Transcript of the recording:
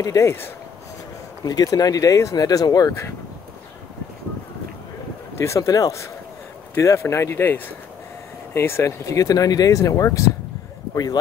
Days. When you get to 90 days and that doesn't work, do something else. Do that for 90 days. And he said, if you get to 90 days and it works, or you